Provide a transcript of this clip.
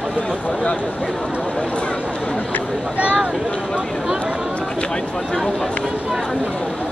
22 Uhr.